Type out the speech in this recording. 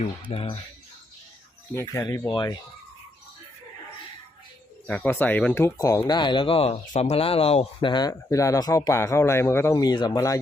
อยู่นะฮะ เนี่ยแครี่บอย ก็ใส่บรรทุกของได้แล้วก็สัมภาระเรานะฮะเวลาเราเข้าป่าเข้าอะไรมันก็ต้องมีสัมภาระ